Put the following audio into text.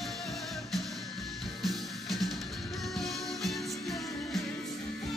(no speech)